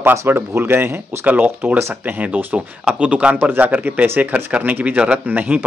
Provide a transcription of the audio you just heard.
Password भूल गए हैं उसका लॉक तोड़ सकते हैं। दोस्तों आपको दुकान पर जाकर के पैसे खर्च करने की भी जरूरत नहीं।